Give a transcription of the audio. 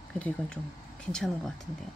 그래도 이건 좀 괜찮은 것 같은데요.